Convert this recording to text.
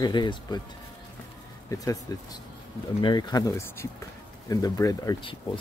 It is, but it says that the Americano is cheap and the bread are cheap also.